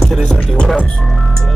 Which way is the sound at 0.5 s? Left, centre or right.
Centre.